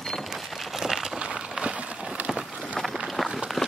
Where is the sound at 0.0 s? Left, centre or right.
Centre.